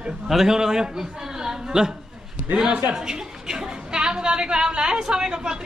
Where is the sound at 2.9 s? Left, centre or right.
Centre.